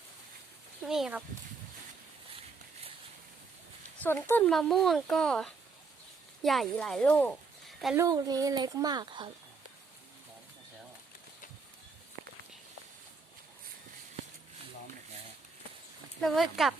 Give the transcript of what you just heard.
นี่ครับ ส่วนต้นมะม่วงก็ใหญ่หลายลูก แต่ลูกนี้เล็กมากครับ เราไปกลับ